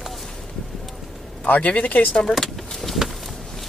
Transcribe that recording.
I'll give you the case number.